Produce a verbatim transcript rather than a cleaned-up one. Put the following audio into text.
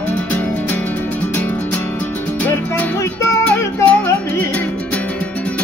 Cerca, muy cerca de mí.